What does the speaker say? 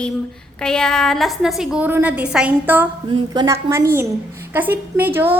Kaya last na siguro na design to, kunak manin. Kasi medyo